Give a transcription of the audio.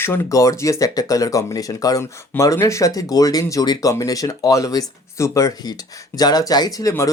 ভীষণ গর্জিয়াস একটা colour combination, কারণ মারুনের সাথে গোল্ডেন জরির combination always super hit. যারা চাইছিলে মারুন।